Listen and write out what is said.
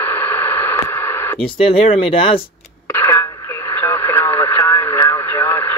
You still hearing me, Daz? You can't keep talking all the time now, George.